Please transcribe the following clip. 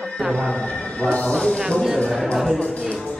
Học tập, góp phần làm nên thành công hội thi.